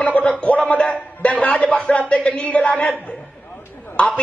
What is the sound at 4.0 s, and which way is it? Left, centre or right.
Speech, centre.